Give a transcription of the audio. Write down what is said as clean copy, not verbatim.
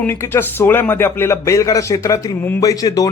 मिरवणुकीच्या सोहळ्यामध्ये आपल्याला बैलगाडा क्षेत्रातील मुंबईचे दोन.